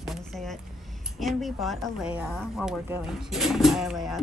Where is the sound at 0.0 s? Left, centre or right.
Centre.